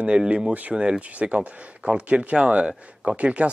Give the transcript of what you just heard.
L'émotionnel, tu sais, quand quelqu'un